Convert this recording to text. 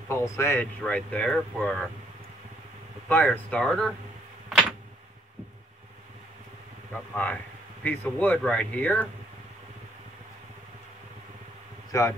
False edge right there for the fire starter. Got my piece of wood right here. So I